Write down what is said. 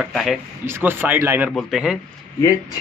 लगता है, इसको साइड लाइनर बोलते हैं। ये।